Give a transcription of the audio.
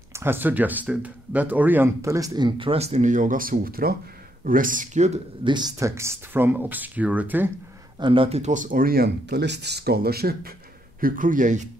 Has suggested that Orientalist interest in the Yoga Sutra rescued this text from obscurity, and that it was Orientalist scholarship who created